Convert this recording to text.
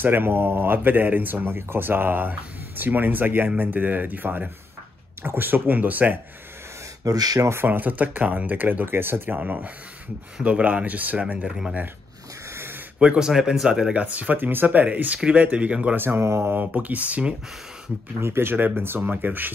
Staremo a vedere, insomma, che cosa Simone Inzaghi ha in mente di fare. A questo punto, se non riusciremo a fare un altro attaccante, credo che Satriano dovrà necessariamente rimanere. Voi cosa ne pensate, ragazzi? Fatemi sapere, iscrivetevi che ancora siamo pochissimi. Mi piacerebbe, insomma, che